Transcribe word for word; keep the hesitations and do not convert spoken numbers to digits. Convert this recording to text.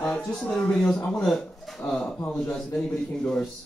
Uh, just so that everybody knows, I wanna uh, apologize if anybody came to our